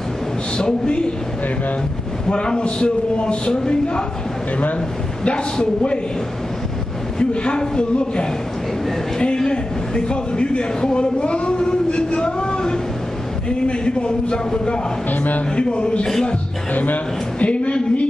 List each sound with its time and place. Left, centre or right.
0.6 s a man's voice: left
2.2 s a man's voice: left
5.2 s a man's voice: left
7.2 s a man's voice: left
15.0 s a man's voice: left
15.5 s a man's voice: left
16.7 s a man's voice: left
17.4 s a woman's voice: left